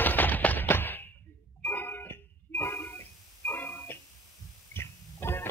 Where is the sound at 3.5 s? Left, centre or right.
Left.